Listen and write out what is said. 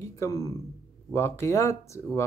کم واقعات.